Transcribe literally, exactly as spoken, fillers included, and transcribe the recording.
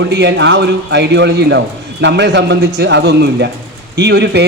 ചെയ്യാൻ ആ ഒരു ഐഡിയോളജി ഉണ്ടാവും. നമ്മളെ സംബന്ധിച്ച് അതൊന്നുമില്ല. ഈ ഒരു.